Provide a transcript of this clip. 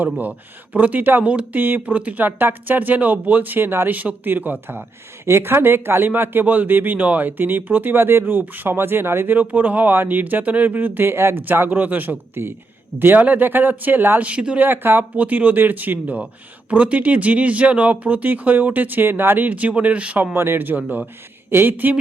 ধর্ম। প্রতিটা মূর্তি, প্রতিটা টাকচার যেন বলছে নারী শক্তির কথা। এখানে কালীমা কেবল দেবী নয়, তিনি প্রতিবাদের রূপ, সমাজে নারীদের ওপর হওয়া নির্যাতনের বিরুদ্ধে এক জাগ্রত শক্তি। দেওয়ালে দেখা যাচ্ছে লাল সিঁদুরে আঁকা প্রতিরোধের চিহ্ন। প্রতিটি জিনিস যেন প্রতীক হয়ে উঠেছে নারীর জীবনের সম্মানের জন্য। এই থিম।